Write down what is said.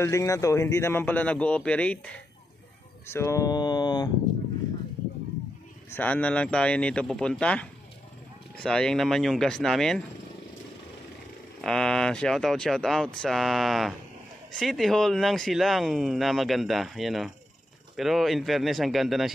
Building na to, hindi naman pala nag-ooperate. So saan na lang tayo nito pupunta? Sayang naman yung gas namin. Shout out, shout out sa City Hall ng Silang na maganda, you know. Pero in fairness, ang ganda ng